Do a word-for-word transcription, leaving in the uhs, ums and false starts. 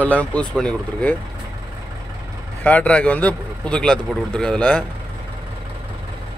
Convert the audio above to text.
எல்லாமே புதுசு பண்ணி கொடுத்துருக்கு. ஹேட்ராக் வந்து புது கிளாத் போட்டு கொடுத்துருக்கு அதில்.